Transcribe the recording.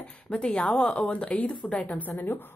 ಮತ್ತೆ ಯಾವ ಒಂದು 5 ಫುಡ್ ಐಟಮ್ಸ್ ಅನ್ನ ನೀವು